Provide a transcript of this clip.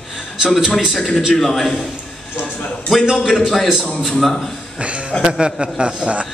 So on the 22nd of July, we're not going to play a song from that.